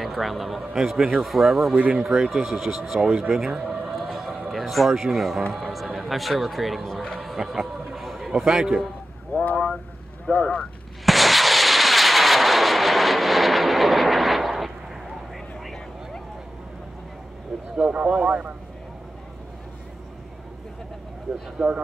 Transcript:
At ground level. And it's been here forever. We didn't create this. It's always been here? I guess. As far as you know, huh? As far as I know. I'm sure we're creating more. Well, thank you. One, start. It's still climbing. Just starting.